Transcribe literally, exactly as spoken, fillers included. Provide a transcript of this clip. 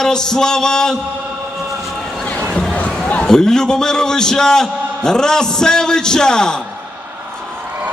Ярослава Любомировича Расевича.